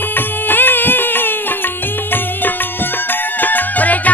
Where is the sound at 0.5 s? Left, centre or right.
Left.